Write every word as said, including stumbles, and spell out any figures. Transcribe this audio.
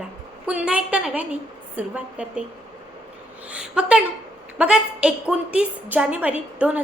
पुन्हा एकदा नव्याने सुरुवात करते. भक्तांनो, बघाच, एकोणतीस जानेवारी दोन.